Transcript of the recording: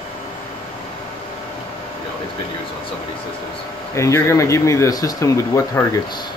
You know, it's been used on so many systems. And you're gonna give me the system with what targets?